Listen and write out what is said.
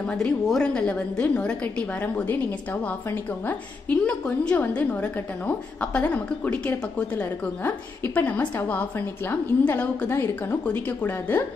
மாதிரி ஓரங்களில் வந்து நுரக்கட்டி வரும்போதே நீங்கள் ஸ்டவ் ஆஃப் பண்ணிக்கோங்க. இன்னும் கொஞ்சம் வந்து நுரக்கட்டணும், அப்போ தான் நமக்கு குடிக்கிற பக்குவத்தில் இருக்குங்க. இப்போ நம்ம ஸ்டவ் ஆஃப் பண்ணிக்கலாம். இந்த அளவுக்கு தான் இருக்கணும், கொதிக்கக்கூடாது.